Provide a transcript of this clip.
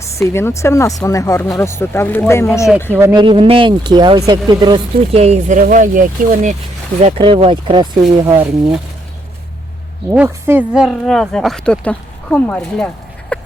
Красиві. Ну, це в нас вони гарно ростуть, а в людей може. От, диви, які вони рівненькі, а ось як підростуть, я їх зриваю, які вони закривають красиві, гарні. Ох, ти зараза. А хто то? Комар, гля.